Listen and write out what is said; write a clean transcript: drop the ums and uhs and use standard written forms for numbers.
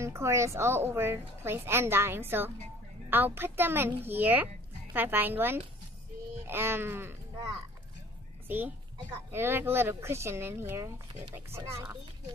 And cord is all over the place and dying, so I'll put them in here if I find one. See? There's like a little cushion in here. It feels like so soft.